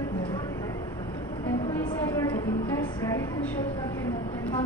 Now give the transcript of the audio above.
And please have your boarding pass ready to show document.